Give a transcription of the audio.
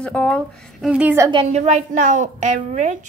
All these again, you right now average.